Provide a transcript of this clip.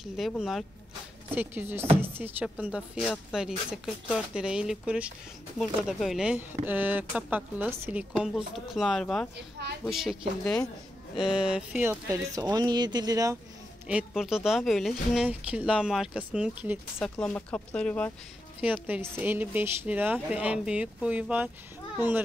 Bunlar 800 cc çapında, fiyatları ise 44 lira 50 kuruş. Burada da böyle kapaklı silikon buzluklar var. Bu şekilde fiyatları ise 17 lira. Evet, burada da böyle yine Killa markasının kilitli saklama kapları var. Fiyatları ise 55 lira ve en büyük boyu var. Bunları